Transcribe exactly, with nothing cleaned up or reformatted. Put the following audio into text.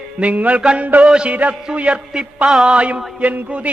നിങ്ങൾ കണ്ടോ ശിരസ്സുയർത്തിപ്പായും എൻ കുതി.